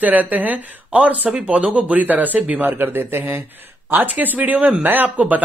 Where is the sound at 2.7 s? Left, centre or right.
Right.